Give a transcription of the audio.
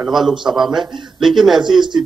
खंडवा लोकसभा में। लेकिन ऐसी स्थिति।